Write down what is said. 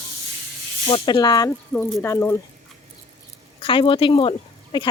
หมดเป็นล้านนู่นอยู่ด้านนู้น ขายวัวทิ้งหมดไปขาย